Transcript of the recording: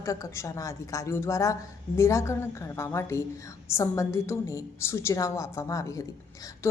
કક્ષાના અધિકારીઓ દ્વારા નિરાકરણ કરવા માટે સંબંધિતોને સૂચનાઓ આપવામાં આવી હતી. તો